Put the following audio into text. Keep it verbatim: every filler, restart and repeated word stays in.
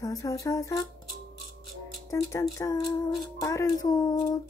사사사삭 짠짠짠. 빠른 손.